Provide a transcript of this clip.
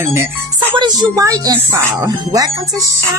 So what is you waiting for? Welcome to